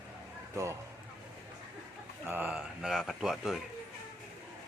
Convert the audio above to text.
Ito. Nakakatuwa to eh.